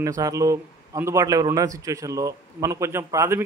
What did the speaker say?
కొన్నిసార్లు అందుబాటులో ఎవరు ఉండని సిచ్యువేషన్లో మనం కొంచెం ప్రాథమిక.